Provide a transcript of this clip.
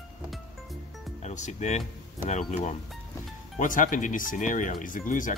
That'll sit there and that'll glue on. What's happened in this scenario is the glue's